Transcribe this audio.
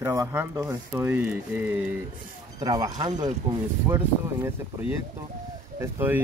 Trabajando, estoy trabajando con esfuerzo en ese proyecto. Estoy